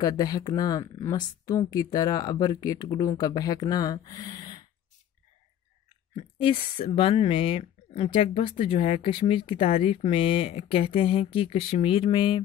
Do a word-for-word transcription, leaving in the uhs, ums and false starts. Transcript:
का दहकना, मस्तों की तरह अबर के टुकड़ों का बहकना। इस बंद में चकबस्त जो है कश्मीर की तारीफ़ में कहते हैं कि कश्मीर में।